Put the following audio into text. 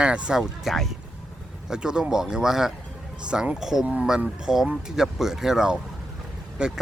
น่าเศร้าใจ แต่โจ้ต้องบอกไงว่าฮะสังคมมันพร้อมที่จะเปิดให้เรา ได้